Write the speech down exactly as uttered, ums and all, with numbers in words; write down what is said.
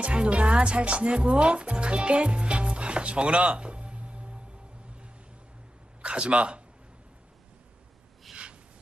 잘 놀아, 잘 지내고. 나 갈게. 정은아, 가지 마.